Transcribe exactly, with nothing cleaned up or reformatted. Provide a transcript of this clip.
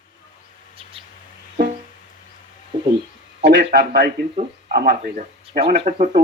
ফলে তার দায় কিন্তু আমার হয়ে যাচ্ছে। যেমন একটা ছোট্ট।